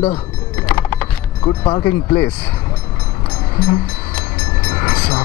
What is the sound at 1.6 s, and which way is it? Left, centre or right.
Speech, centre.